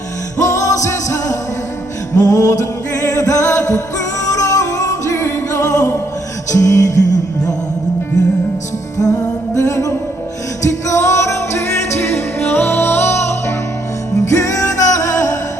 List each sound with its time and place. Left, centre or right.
0.3 s music: left
9.0 s music: left